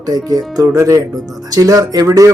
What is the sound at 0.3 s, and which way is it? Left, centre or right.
Speech, right.